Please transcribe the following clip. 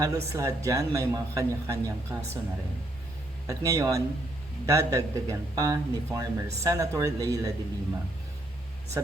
Halos lahat dyan may mga kanya-kanyang kaso na rin. At ngayon, dadagdagan pa ni former Senator Leila de Lima. Sa